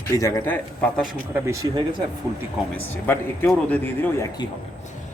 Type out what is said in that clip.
এই জায়গাটায় পাতার সংখ্যাটা বেশি হয়ে গেছে আর ফুলটি কম এসছে, বাট একেও রোদে দিয়ে দিলে ওই একই হবে।